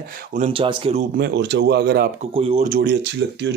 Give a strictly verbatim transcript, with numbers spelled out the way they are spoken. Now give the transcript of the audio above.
उनचास के रूप में। और चौवा अगर आपको कोई और जोड़ी अच्छी लगती हो।